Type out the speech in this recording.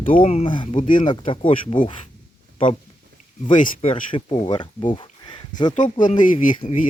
Будинок також був, весь перший поверх був затоплений.